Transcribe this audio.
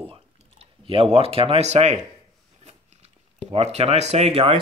Yeah, what can I say? What can I say, guys?